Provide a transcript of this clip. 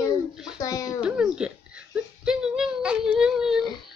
Mất tiêu.